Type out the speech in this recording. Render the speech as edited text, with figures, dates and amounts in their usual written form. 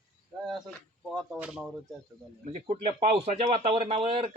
काय असं वातावरणावर चर्चा चालू आहे. म्हणजे कुठल्या पावसाच्या वातावरणावर?